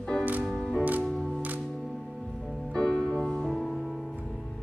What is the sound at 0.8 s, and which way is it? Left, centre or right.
Music, right.